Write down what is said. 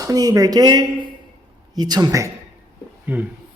1200에 2100.